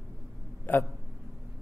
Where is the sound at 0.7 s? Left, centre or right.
Left.